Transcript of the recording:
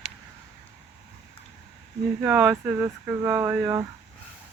Нифига себе, сказала я.